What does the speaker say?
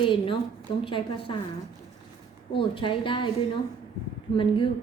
เนาะต้องใช้ภาษา โอ้ใช้ได้ด้วยเนาะ มันอยู่